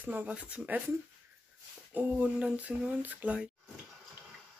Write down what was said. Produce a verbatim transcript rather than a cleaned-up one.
Mal was zum Essen und dann sehen wir uns gleich.